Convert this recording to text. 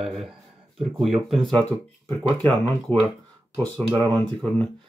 Per cui ho pensato per qualche anno ancora posso andare avanti con